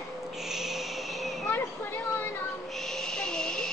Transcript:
Want to put it on the knee?